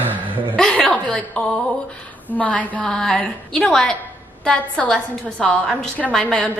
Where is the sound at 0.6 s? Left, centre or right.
Centre.